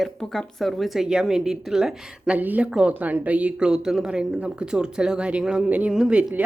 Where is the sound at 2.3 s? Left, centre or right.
Right.